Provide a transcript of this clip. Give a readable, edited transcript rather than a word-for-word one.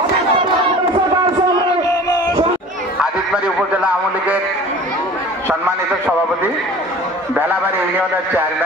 আদিতমারী উপজেলা আওয়ামী লীগের সম্মানিত সভাপতি, ভেলাবাড়ি ইউনিয়নের চেয়ারম্যান।